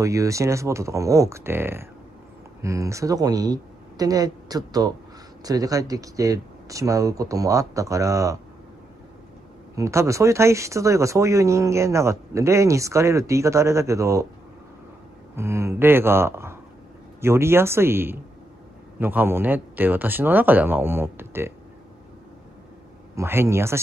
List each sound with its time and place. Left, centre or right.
0.0 s speech: centre
9.8 s speech: centre
15.3 s speech: centre
23.1 s speech: centre